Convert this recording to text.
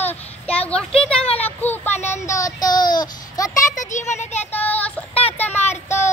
त्या गोष्टीचा मला खूप आनंद होतो. स्वतःच जीवन देतो, स्वतःच मारतो.